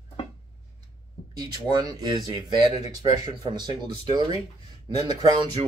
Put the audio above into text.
Each one is a vatted expression from a single distillery. And then the crown jewel.